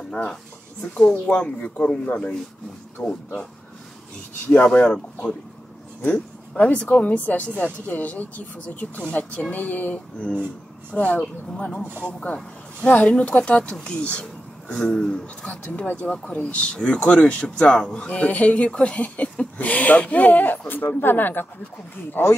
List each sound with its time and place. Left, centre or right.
0.1 s speech: centre
4.7 s speech: left
7.2 s speech: left
17.7 s speech: centre
18.0 s speech: left